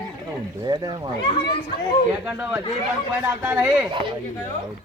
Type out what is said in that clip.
ઊંધો હેડે મારો. સેકન્ડો વધી પણ કોઈ આવતા નહીં.